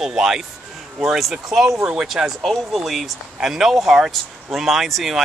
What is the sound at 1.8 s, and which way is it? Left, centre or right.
Speech, centre.